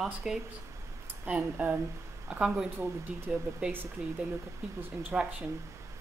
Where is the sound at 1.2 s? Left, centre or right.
Centre.